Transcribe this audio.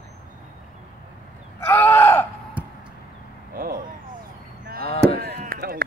Ah! Oh. That was